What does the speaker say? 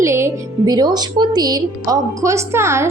বৃহস্পতির অক্ষস্থান।